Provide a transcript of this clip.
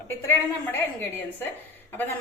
അപ്പൊ ഇത്രയാണ് നമ്മുടെ ഇൻഗ്രീഡിയൻസ്. അപ്പൊ